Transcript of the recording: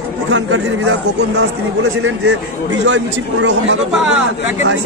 এখানকার যিনি বিধায়ক খোকন দাস, তিনি বলেছিলেন যে বিজয় মিছিল কোনো রকমভাবে করবো না।